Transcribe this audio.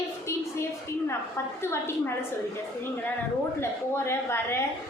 சேஃப்டின்னு நான் 10 வாட்டிக்கு மேலே சொல்லிட்டேன், சரிங்களா? நான் ரோட்டில் போகிற வர.